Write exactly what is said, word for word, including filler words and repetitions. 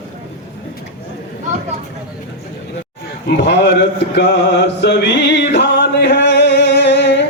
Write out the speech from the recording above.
भारत का संविधान है।